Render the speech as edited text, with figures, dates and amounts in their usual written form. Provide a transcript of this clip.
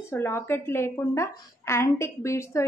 So locket లేకుండా antique బీడ్స్తో.